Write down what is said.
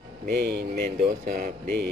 Maine Mendoza update.